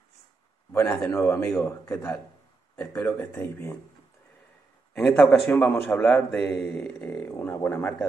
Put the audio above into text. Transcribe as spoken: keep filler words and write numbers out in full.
Buenas de nuevo, amigos, ¿qué tal? Espero que estéis bien. En esta ocasión vamos a hablar de eh, una buena marca.